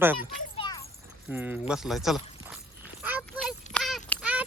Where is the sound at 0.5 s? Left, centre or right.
Centre.